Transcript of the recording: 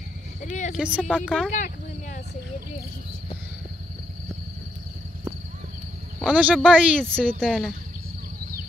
Киса, пока. Как вы мясо режете? Он уже боится, Виталий.